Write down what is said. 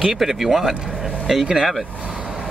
Keep it if you want. Yeah, you can have it.